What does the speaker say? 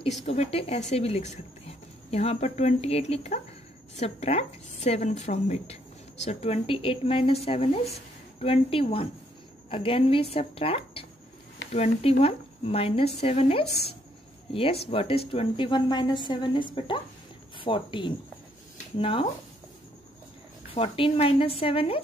इसको बेटे ऐसे भी लिख सकते हैं, यहाँ पर 28 लिखा, subtract 7 from it. So 28 minus 7 is 21. Again we subtract 21 minus 7 is, yes, what is 21 minus 7 is beta? 14. Now 14 minus 7 is